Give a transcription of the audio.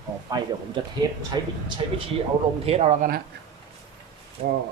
ต่อไปเดี๋ยวผมจะ test ใช้วิธีเอาลม test เอาแล้วกันฮะ ก็